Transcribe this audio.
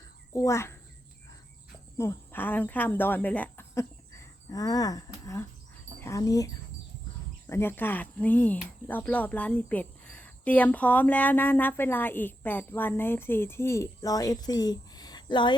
กลัว นู่นพากันข้ามดอนไปแล้ว เช้านี้ บรรยากาศนี่ รอบๆร้านอีเป็ด เตรียมพร้อมแล้วนะ นับเวลาอีก 8 วันนะ FC ที่รอ FC รอ